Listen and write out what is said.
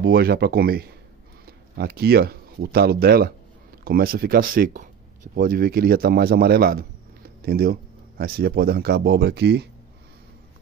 Boa já para comer. Aqui, ó, o talo dela começa a ficar seco. Você pode ver que ele já tá mais amarelado, entendeu? Aí você já pode arrancar a abóbora aqui.